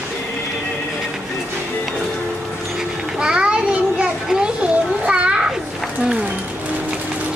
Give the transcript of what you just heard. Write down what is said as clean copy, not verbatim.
Mẹ ơi, điện giật nguy hiểm lắm. Ừ.